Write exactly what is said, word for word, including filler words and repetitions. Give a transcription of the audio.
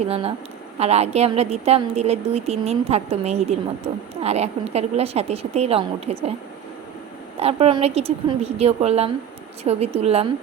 না। আর আগে আমরা দিতাম, দিলে দুই তিন দিন থাকতো মেহেদির মতো, আর এখনকারগুলো সাথে সাথেই রং উঠে যায়। তারপর আমরা কিছুক্ষণ ভিডিও করলাম, ছবি তুললাম।